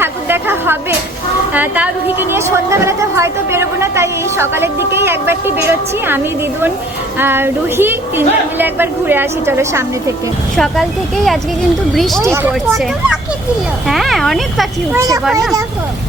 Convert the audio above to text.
ঠাকুর দেখা হবে। তা রুহিকে নিয়ে সন্ধ্যাবেলাতে হয়তো বেরোবো না, তাই এই সকালের দিকেই একবারটি বেরোচ্ছি। আমি, দিদুন, রুহি তিনজন মিলে একবার ঘুরে আসি চলো সামনে থেকে। সকাল থেকেই আজকে কিন্তু বৃষ্টি পড়ছে। হ্যাঁ, অনেক পাখি উঠছে বলো।